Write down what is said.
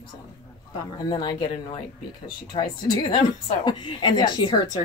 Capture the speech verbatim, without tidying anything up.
So, Bummer. And then I get annoyed because she tries to do them. So, And then she hurts her.